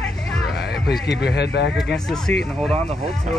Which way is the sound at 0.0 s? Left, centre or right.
Centre.